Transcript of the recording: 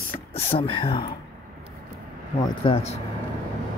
Somehow. Like that.